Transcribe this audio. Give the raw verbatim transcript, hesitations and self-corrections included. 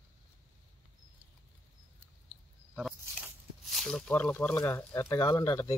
ఇప్పుడు పొరలు పొరలుగా ఎట్ట కావాలంటే అట్ట.